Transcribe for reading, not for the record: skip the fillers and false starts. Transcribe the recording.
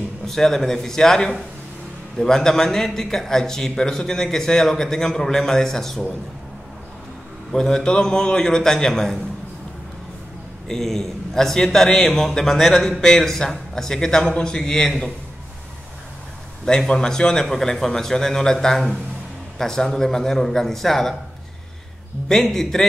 O sea, de beneficiario de banda magnética a chip, pero eso tiene que ser a los que tengan problemas de esa zona. Bueno, de todos modos ellos lo están llamando. Así estaremos de manera dispersa, así es que estamos consiguiendo las informaciones, porque las informaciones no las están pasando de manera organizada. 23.